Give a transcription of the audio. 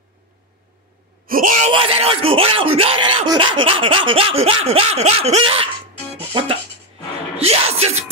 Oh no, what that noise? Oh no, no, no, no! What the? Yes, it's